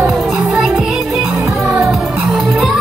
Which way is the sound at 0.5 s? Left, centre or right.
Centre.